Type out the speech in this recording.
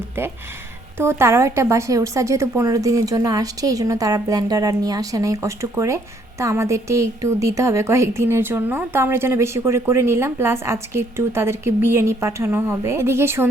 তো তারাও একটা বাসায় উঠছে, আর যেহেতু 15 দিনের জন্য আসছে এই জন্য তারা ব্লেন্ডার আর নিয়ে আসে নাই কষ্ট করে, তো আমাদেরটাই একটু দিতে হবে কয়েকদিনের জন্য। তো আমরা এই জন্য বেশি করে করে নিলাম, প্লাস আজকে একটু তাদেরকে বিরিয়ানি পাঠানো হবে। এদিকে।